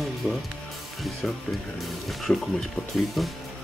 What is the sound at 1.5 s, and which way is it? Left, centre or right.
Speech, centre.